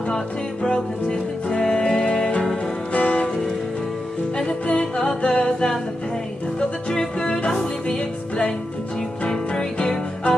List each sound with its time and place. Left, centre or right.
0.1 s music: left
2.9 s music: left
4.4 s music: left
6.9 s music: centre